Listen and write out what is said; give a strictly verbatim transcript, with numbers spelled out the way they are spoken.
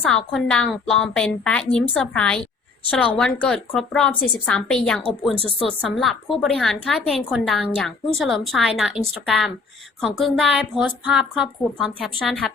สาวคนดังปลอมเป็นแป๊ะยิ้มเซอร์ไพรส์ฉลองวันเกิดครบรอบ สี่สิบสาม ปีอย่างอบอุ่นสุดๆ สำหรับผู้บริหารค่ายเพลงคนดังอย่างกึ้งเฉลิมชัยในอินสตาแกรมของกึ้งได้โพสต์ภาพครอบครัวพร้อมแคปชั่น